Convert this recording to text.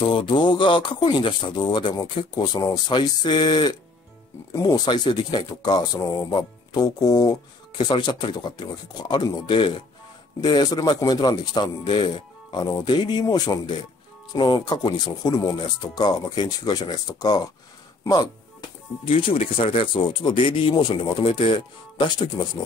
動画、過去に出した動画でも結構その再生、もう再生できないとか、その、まあ、投稿消されちゃったりとかっていうのが結構あるので、で、それ前コメント欄で来たんで、 Dailymotion で、その過去にそのホルモンのやつとか、まあ、建築会社のやつとか、まあ、YouTube で消されたやつをちょっと Dailymotion でまとめて出しておきますの。